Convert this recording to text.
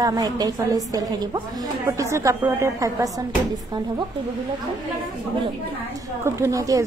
আমাৰ 1 তাৰিখলৈ চেল থাকিব। প্ৰতিযোৰ কাপোৰতে 5%কৈ ডিছকাউণ্ট হ'ব। বহি লওকচোন, বহি লওক। খুব ধুনীয়াকৈ।